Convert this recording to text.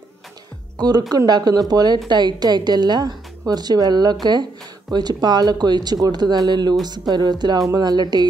കുറുക്കുണ്ടാക്കുന്ന പോലെ ടൈറ്റായിട്ടല്ല, കുറച്ച് വെള്ളമൊക്കെ ഒഴിച്ച് പാലൊക്കെ ഒഴിച്ച് കൊടുത്ത് നല്ല ലൂസ് പരുവത്തിലാവുമ്പോൾ നല്ല.